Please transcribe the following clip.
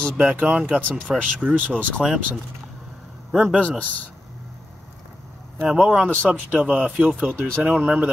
This is back on, got some fresh screws for those clamps, and we're in business. And while we're on the subject of fuel filters, anyone remember